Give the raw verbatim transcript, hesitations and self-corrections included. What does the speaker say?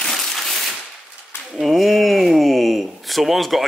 Ooh, someone's got a